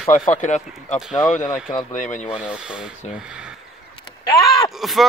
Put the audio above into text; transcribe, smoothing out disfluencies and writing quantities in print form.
If I fuck it up now, then I cannot blame anyone else for it, so. Ah! Fuck.